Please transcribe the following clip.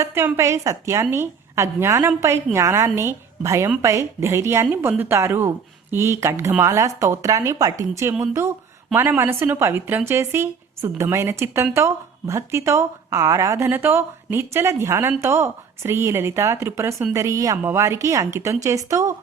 అసత్యంపై సత్యాన్ని, అజ్ఞానంపై జ్ఞానాన్ని, భయంపై ధైర్యాన్ని పొందుతారు. ఈ ఖడ్గమాల స్తోత్రాన్ని పఠించే ముందు మన మనసును పవిత్రం చేసి శుద్ధమైన చిత్తంతో, భక్తితో, ఆరాధనతో, నిశ్చల ధ్యానంతో శ్రీ లలితా త్రిపుర సుందరి అమ్మవారికి అంకితం చేస్తూ.